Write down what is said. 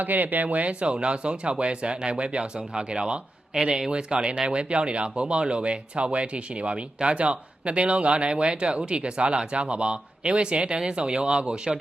ခဲ့တဲ့ပြိုင်ပွဲစုံနောက်ဆုံး6ပွဲဆက်နိုင်ပွဲပျောက်ဆုံးထားခဲ့တာပါ။ဧည့်သည် English ကလည်းနိုင်ပွဲပျောက်နေတာဘုံပေါက်လိုပဲ6ပွဲအထိရှိနေပါပြီ။ဒါကြောင့်နှစ်သင်းလုံးကနိုင်ပွဲအတွက်ဦးတည်ကစားလာကြမှာပါ။ English ရဲ့တန်းစင်းစုံရုံးအားကို short